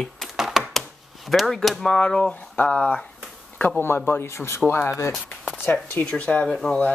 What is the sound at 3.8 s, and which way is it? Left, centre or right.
Speech, left.